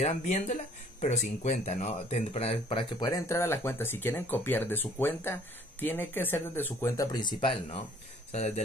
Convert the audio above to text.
Viéndola, pero sin cuenta, ¿no? Para que puedan entrar a la cuenta, si quieren copiar de su cuenta, tiene que ser desde su cuenta principal, ¿no? O sea, desde